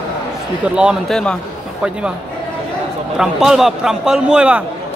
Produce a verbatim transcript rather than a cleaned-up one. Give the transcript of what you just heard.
វាគាត់ល្អមែនទែនបាទពេជ្រនេះបាទប្រាំពីរបាទប្រាំពីរមួយបាទ។